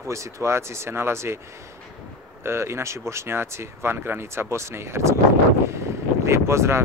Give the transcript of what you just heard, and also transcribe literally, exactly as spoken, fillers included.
Situaciji se nalaze e, i naši Bošnjaci van granica Bosne i Hercegovine. Lijep pozdrav.